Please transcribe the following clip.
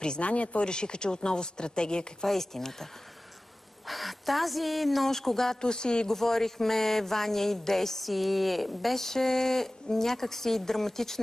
Признание твое, решиха, че отново стратегия. Каква е истината? Тази нощ, когато си говорихме Ваня и Деси, беше някакси драматична.